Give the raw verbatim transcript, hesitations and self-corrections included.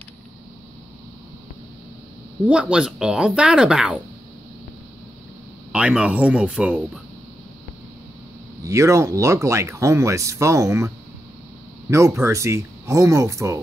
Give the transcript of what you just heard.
What was all that about? I'm a homophobe. You don't look like homeless foam. No, Percy, homophobe.